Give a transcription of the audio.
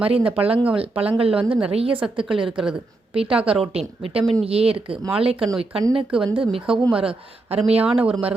மாதிரி இந்த பழங்களில் வந்து நிறைய சத்துக்கள் இருக்கிறது. Beta carotene, vitamin A இருக்குது. மாலைக்கண் நோய், கண்ணுக்கு வந்து மிகவும் அருமையான ஒரு மருந்து.